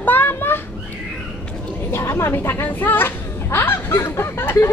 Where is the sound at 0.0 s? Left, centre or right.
Left.